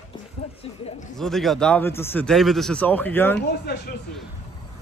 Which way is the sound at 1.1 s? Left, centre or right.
Centre.